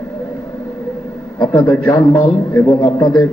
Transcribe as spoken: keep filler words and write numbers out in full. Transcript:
আপনাদের জানমাল এবং আপনাদের।